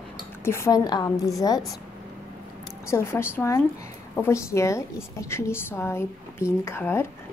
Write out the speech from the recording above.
Different desserts. So the first one over here is actually soybean curd.